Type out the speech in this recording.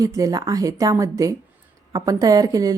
घेतलेला आहे. त्यामध्ये आपण तयार केलेले.